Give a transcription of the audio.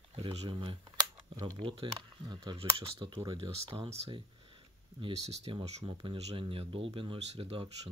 Режимы работы, а также частоту радиостанций. Есть система шумопонижения Dolby Noise Reduction.